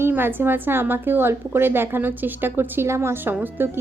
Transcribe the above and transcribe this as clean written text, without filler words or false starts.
মাঝে মাঝে আমাকেও অল্প করে দেখানোর চেষ্টা করছিলাম আর সমস্ত।